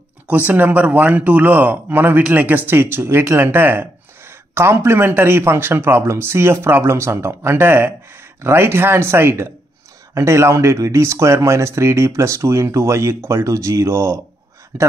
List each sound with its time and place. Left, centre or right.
0.3 s a man's voice: right